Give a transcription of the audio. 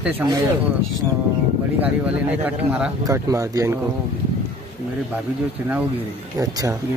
समय बड़ी गाड़ी वाले ने कट मारा। कट मार दिया इनको। तो मेरी भाभी जो थी ना, वो गिरी। अच्छा।